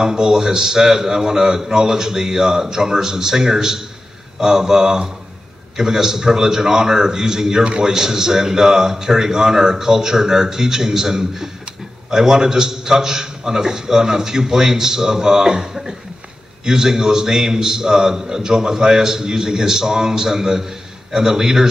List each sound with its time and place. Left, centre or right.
0.0 s a man's voice: right